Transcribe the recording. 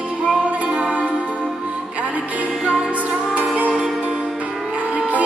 Holding on, gotta keep going strong, yeah. Gotta keep.